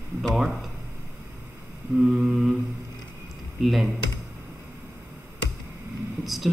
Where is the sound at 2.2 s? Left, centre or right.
Centre.